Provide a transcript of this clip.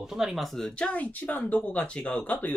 となります。じゃあ1番どこが違うかという。